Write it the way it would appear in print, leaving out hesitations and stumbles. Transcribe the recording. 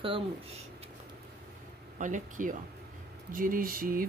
Camus. Olha aqui, ó. Dirigível.